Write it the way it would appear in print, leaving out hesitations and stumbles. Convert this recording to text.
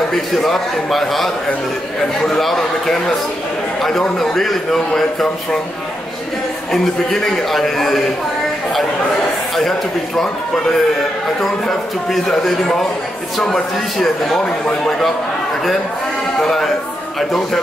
Mix it up in my heart and put it out on the canvas. I don't really know where it comes from. In the beginning, I had to be drunk, but I don't have to be that anymore. It's so much easier in the morning when I wake up again that I don't have.